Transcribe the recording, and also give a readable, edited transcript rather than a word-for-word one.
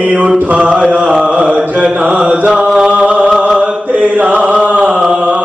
उठाया जनाजा तेरा।